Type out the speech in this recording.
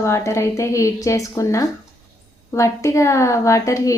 Water అయితే heat చేసుకున్నా. వట్టిగా water heat.